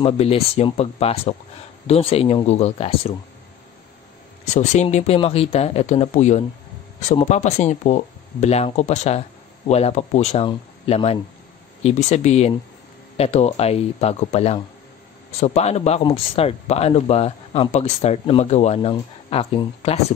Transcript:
Mabilis yung pagpasok doon sa inyong Google Classroom. So same din po yung makita, ito na po yun. So mapapansin niyo po, blanco pa siya, wala pa po siyang laman. Ibig sabihin, ito ay bago pa lang. So paano ba ako mag-start? Paano ba ang pag-start na magawa ng aking classroom?